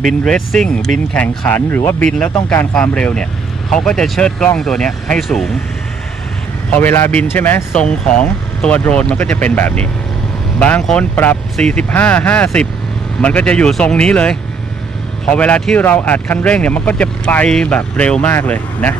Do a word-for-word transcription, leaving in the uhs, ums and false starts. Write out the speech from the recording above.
บิน racing บินแข่งขัน หรือว่าบินแล้วต้องการความเร็วเนี่ยเขาก็จะเชิดกล้องตัวนี้ให้สูง พอเวลาบินใช่ไหมทรงของตัวโดรนมันก็จะเป็นแบบนี้ บางคนปรับ สี่สิบห้า ห้าสิบ มันก็จะอยู่ทรงนี้เลย พอเวลาที่เราอัดคันเร่งเนี่ยมันก็จะไปแบบเร็วมากเลยนะ